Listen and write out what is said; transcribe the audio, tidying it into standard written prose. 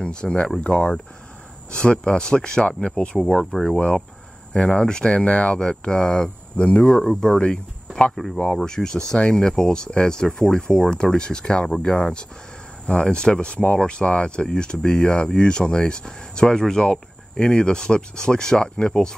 In that regard, slick shot nipples will work very well. And I understand now that the newer Uberti pocket revolvers use the same nipples as their 44 and 36 caliber guns instead of a smaller size that used to be used on these. So as a result, any of the slick shot nipples